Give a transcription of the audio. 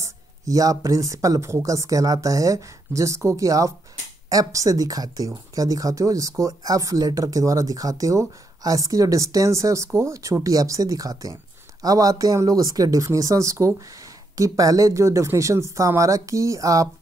या principal focus कहलाता है, जिसको कि आप एफ से दिखाते हो। क्या दिखाते हो? जिसको एफ लेटर के द्वारा दिखाते हो। इसकी जो डिस्टेंस है उसको छोटी एफ से दिखाते हैं। अब आते हैं हम लोग इसके डेफिनेशंस को, कि पहले जो डेफिनेशन था हमारा कि आप।